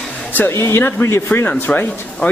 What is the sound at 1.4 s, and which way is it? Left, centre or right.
Speech, left.